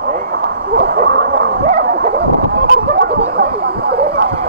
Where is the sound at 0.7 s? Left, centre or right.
Right.